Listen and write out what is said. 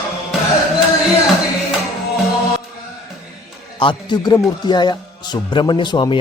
അത്യുഗ്രമൂർത്തിയായ സുബ്രഹ്മണ്യസ്വാമിയാണ്.